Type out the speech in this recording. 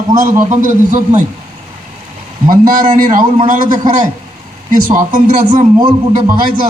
कोणाला स्वातंत्र्य दिसत नाही. मंदार आणि राहुल म्हणाले ते खरं आहे की स्वातंत्र्याचं मोल कुठे बघायचं.